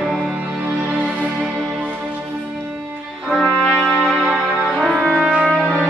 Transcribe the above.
(no speech)